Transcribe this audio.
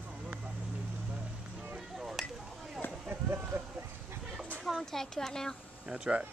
Contact right now. That's right.